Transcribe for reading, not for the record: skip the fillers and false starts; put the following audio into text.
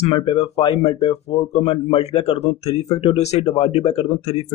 Multiply by 5 multiply 4 को मैं multiply कर दूँ 3 फैक्टोरियल से, डिवाइडेड बाय कर दूँ 3।